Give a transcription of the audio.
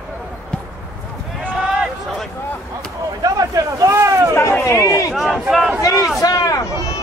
Dawaj teraz! Idź sam! Idź sam!